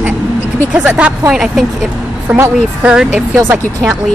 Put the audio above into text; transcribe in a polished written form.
Because at that point, I think from what we've heard, it feels like you can't leave.